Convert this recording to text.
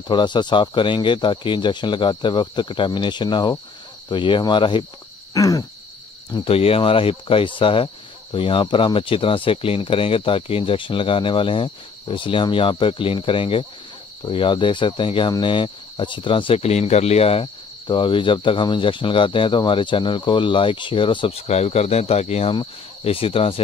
थोड़ा सा साफ़ करेंगे ताकि इंजेक्शन लगाते वक्त कंटामिनेशन ना हो। तो ये हमारा हिप का हिस्सा है। तो यहाँ पर हम अच्छी तरह से क्लीन करेंगे ताकि इंजेक्शन लगाने वाले हैं, तो इसलिए हम यहाँ पर क्लीन करेंगे। तो ये आप देख सकते हैं कि हमने अच्छी तरह से क्लीन कर लिया है। तो अभी जब तक हम इंजेक्शन लगाते हैं तो हमारे चैनल को लाइक, शेयर और सब्सक्राइब कर दें ताकि हम इसी तरह से।